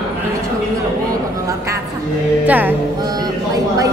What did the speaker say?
ឈឺរហូតដល់កាតសោះ ចា 3